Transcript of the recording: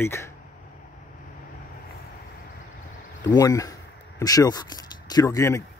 The one himself, Kid Organic.